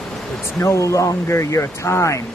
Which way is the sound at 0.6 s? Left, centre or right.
Left.